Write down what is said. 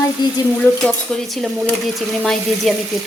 মাছ দিয়ে যে মূলোর টক করেছিলাম, মূলো দিয়ে চিংড়ি মাছ দিয়ে যে আমি।